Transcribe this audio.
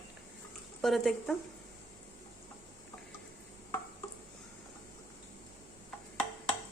परत एकदा.